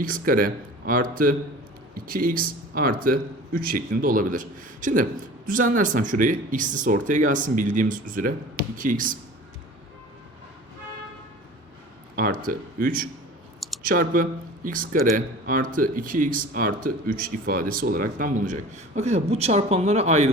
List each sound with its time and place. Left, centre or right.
0.0 s speech: right
12.1 s a man's voice: right